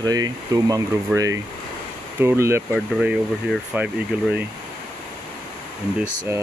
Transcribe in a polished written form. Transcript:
Ray, 2 mangrove ray, 2 leopard ray over here, 5 eagle ray in this.